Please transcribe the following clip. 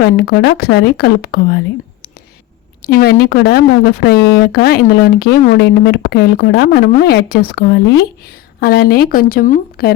ఇవన్నీ కూడా ఒకసారి కలుపుకోవాలి. ఇవన్నీ కూడా బాగా ఫ్రై అయ్యాక ఇందులోనికి 3 ఎండుమిరపకాయలు కూడా మనము యాడ్ చేసుకోవాలి. అలానే కొంచెం.